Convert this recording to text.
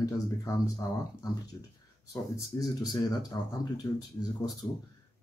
Meters becomes our amplitude. So it's easy to say that our amplitude is equals to